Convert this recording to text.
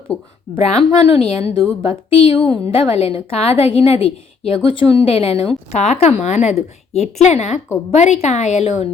బ్రాహ్మణుని యందు భక్తియు ఉండవలెను. కాదగినది యగుచుండెనను కాక మానదు. ఎట్లన కొబ్బరికాయలో.